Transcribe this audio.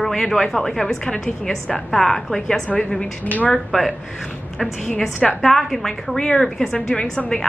Orlando, I felt like I was kind of taking a step back. Like, yes, I was moving to New York, but I'm taking a step back in my career because I'm doing something